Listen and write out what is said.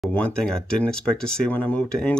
But one thing I didn't expect to see when I moved to England.